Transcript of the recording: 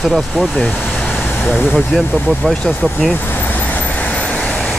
Coraz chłodniej. Jak wychodziłem, to było 20 stopni.